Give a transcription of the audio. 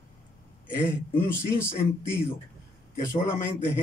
Es un sinsentido que solamente